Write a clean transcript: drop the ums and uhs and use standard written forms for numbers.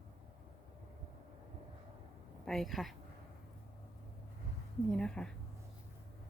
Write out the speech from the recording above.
ไปค่ะ นี่นะคะ